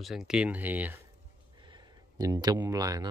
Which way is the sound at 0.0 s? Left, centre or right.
Centre.